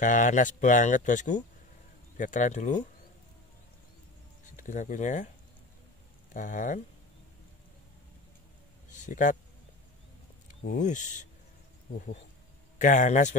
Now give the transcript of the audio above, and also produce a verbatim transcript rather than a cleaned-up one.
Ganas banget bosku. Biar tahan dulu. Situ. Tahan. Sikat. Wush. Uh, ganas.